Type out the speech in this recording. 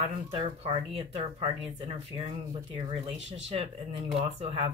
Bottom, third party. A third party is interfering with your relationship. And then you also have